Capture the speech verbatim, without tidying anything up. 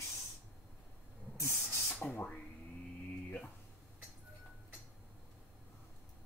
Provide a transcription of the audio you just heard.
Scree.